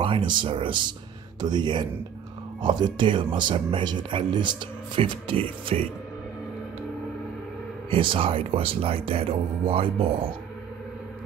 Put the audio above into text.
Rhinoceros to the end of the tail must have measured at least 50 feet. His height was like that of a wild boar.